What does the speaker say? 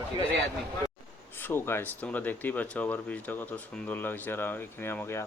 So guys, তোমরা দেখতেই পাচ্ছ ওভারব্রিজটা কত সুন্দর লাগছে। আর এখানে আমাকে।